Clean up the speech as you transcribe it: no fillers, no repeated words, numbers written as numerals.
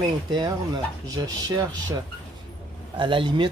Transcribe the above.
L'interne, je cherche à la limite.